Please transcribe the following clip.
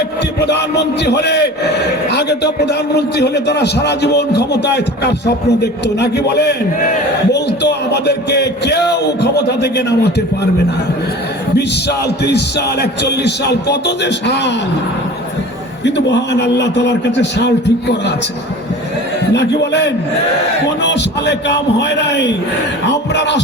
ব্যক্তি প্রধানমন্ত্রী হলে, আগে তো প্রধানমন্ত্রী হলে তারা সারা জীবন ক্ষমতায় থাকার স্বপ্ন দেখতো, নাকি বলেন? বলতো আমাদেরকে কেউ ক্ষমতা থেকে নামাতে পারবে না। 20 সাল, 30 সাল, 41 সাল, কত যে সাল, কিন্তু মহান আল্লাহ তাআলার কাছে সাল ঠিক করা আছে, নাকি বলেন? কোন সালে কাম হয় নাই। আমরা।